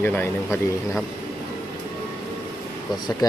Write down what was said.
อยู่หน่อยหนึ่งพอดีนะครับ กดสแก